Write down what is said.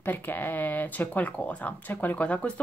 Perché c'è qualcosa, c'è qualcosa. A questo